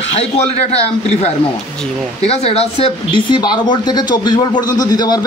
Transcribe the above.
High কোয়ালিটির একটা amplifier মামা। জি মামা। ঠিক আছে, এটা হচ্ছে ডিসি 12 ভোল্ট থেকে 24 ভোল্ট পর্যন্ত দিতে পারবে।